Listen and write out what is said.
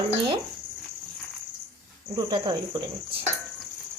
নিয়ে ডোটা তৈরি করে নিচ্ছি।